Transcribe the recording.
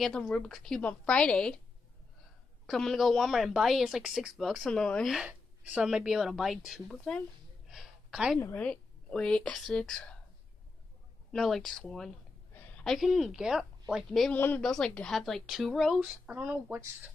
Get the Rubik's Cube on Friday. So I'm gonna go Walmart and buy it. It's like $6 something. So I might be able to buy two of them. Kinda, right? Wait, six. No, like just one. I can get like maybe one of those like have like two rows. I don't know what's.